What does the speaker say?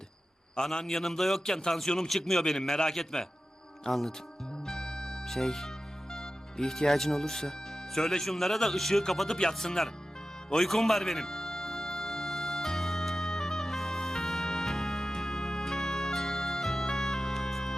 Anan yanımda yokken tansiyonum çıkmıyor benim, merak etme. Anladım. Şey, bir ihtiyacın olursa. Söyle şunlara da ışığı kapatıp yatsınlar. Uykum var benim.